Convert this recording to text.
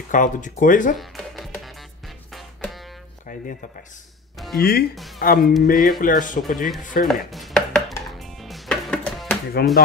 Caldo de coisa. Cai dentro, rapaz. E a meia colher de sopa de fermento. E vamos dar